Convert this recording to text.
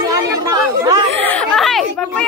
Ay, pagpuyo.